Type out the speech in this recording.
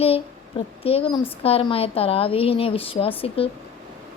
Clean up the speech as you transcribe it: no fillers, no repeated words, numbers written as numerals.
പ്രത്യേക നമസ്കാരമായ തറാവീഹിനെ വിശ്വാസികൾ.